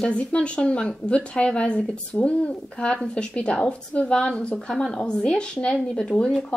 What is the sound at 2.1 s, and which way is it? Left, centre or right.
A woman's voice, left.